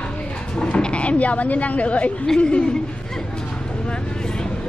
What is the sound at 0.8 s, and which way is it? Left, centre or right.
Frog, left.